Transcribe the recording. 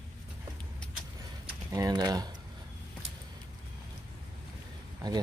And I guess.